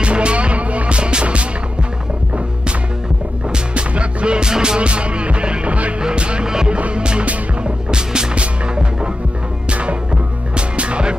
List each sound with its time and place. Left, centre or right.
0.0 s music: right
3.7 s music: right
4.8 s music: right
5.9 s music: right
6.4 s music: right
6.9 s music: right
9.7 s music: right